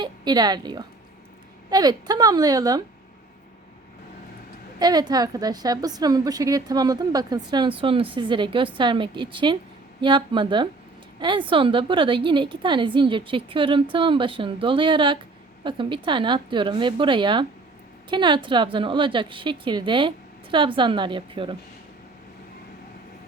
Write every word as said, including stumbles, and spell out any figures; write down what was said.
İlerliyor. Evet, tamamlayalım. Evet arkadaşlar, bu sıramı bu şekilde tamamladım. Bakın sıranın sonunu sizlere göstermek için yapmadım. En sonda burada yine iki tane zincir çekiyorum. Tığımın başını dolayarak bakın bir tane atlıyorum ve buraya kenar trabzanı olacak şekilde trabzanlar yapıyorum.